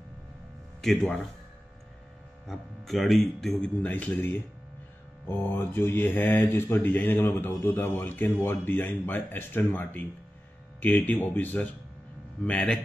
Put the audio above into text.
के द्वारा। आप गाड़ी देखो कितनी नाइस लग रही है। और जो ये है जिसका डिजाइन अगर मैं बताऊँ तो the Vulcan was design by Aston Martin creative officer Marek।